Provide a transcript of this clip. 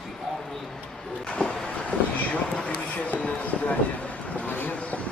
Армии. Еще одно примечательное здание – дворец.